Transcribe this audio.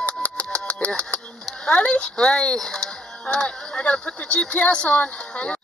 Yeah. Ready? Ready. Alright, I gotta put the GPS on. Hang on.